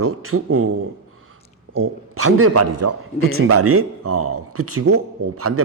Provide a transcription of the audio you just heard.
반대 발이죠. 네. 붙인 발이 붙이고 반대.